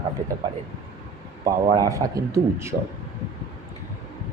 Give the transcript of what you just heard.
পেতে পারেন, পাওয়ার আশা কিন্তু উজ্জ্বল।